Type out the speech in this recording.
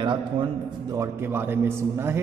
Marathon दौड़ के बारे में सुना है?